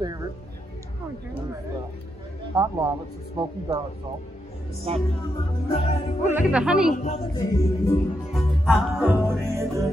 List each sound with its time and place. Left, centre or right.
2.5 s music: centre
4.9 s music: right
5.7 s music: left
6.3 s speech: centre
7.3 s speech: centre
8.3 s music: centre